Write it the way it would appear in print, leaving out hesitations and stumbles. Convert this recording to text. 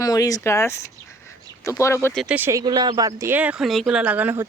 মরিচ গাছ। তো পরবর্তীতে সেইগুলা বাদ দিয়ে এখন এইগুলা লাগানো হচ্ছে।